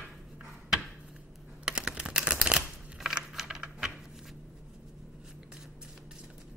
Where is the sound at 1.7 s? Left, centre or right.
Centre.